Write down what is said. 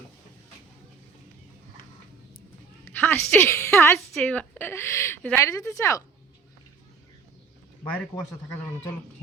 হাসছে হাসছে। বাইরে যেতে চাও? বাইরে কুয়াশা, থাকা যাবে না, চলো।